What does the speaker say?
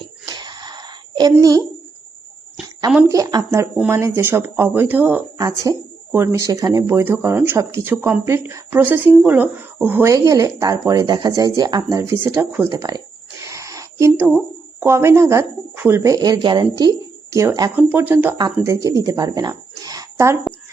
এমনি এমনকি আপনার ওমানে যেসব অবৈধ আছে কর্মী, সেখানে বৈধকরণ সব কিছু কমপ্লিট প্রসেসিংগুলো হয়ে গেলে তারপরে দেখা যায় যে আপনার ভিসাটা খুলতে পারে। কিন্তু কবে নাগাদ খুলবে এর গ্যারান্টি কেউ এখন পর্যন্ত আপনাদেরকে দিতে পারবে না। তার।